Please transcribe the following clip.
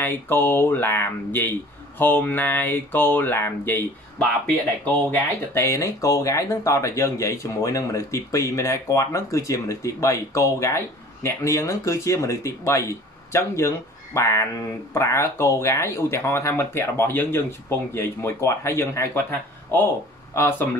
Cô làm gì? Hôm nay cô làm gì? បាទពាក្យដែល cô gái ទៅទេនេះ cô gái ហ្នឹងតតែយើងនិយាយជាមួយនឹងមនុស្សទី2មានន័យគាត់ហ្នឹងគឺជាមនុស្សទី3 cô gái អ្នកនាងហ្នឹងគឺជាមនុស្សទី3អញ្ចឹងយើងបានប្រើ cô gái ឧទាហរណ៍ថាមិត្តភ័ក្តិរបស់យើងយើងកំពុងនិយាយជាមួយគាត់ហើយយើងហៅគាត់ថាអូសំ។